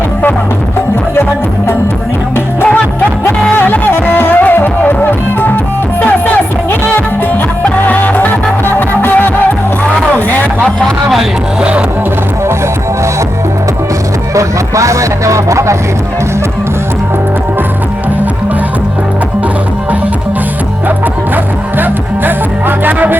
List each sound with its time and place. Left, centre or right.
3.5 s music: left
6.0 s music: left
14.3 s music: right
22.8 s music: right